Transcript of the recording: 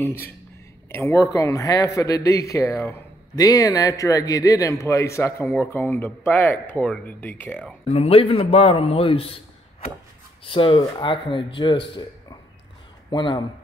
And work on half of the decal. Then after I get it in place, I can work on the back part of the decal. And I'm leaving the bottom loose so I can adjust it when I'm